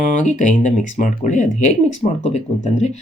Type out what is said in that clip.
ಕೈಯಿಂದ ಮಿಕ್ಸ್ ಮಾಡ್ಕೊಳ್ಳಿ. ಅದು ಹೇಗೆ ಮಿಕ್ಸ್ ಮಾಡ್ಕೋಬೇಕು ಅಂತಂದರೆ.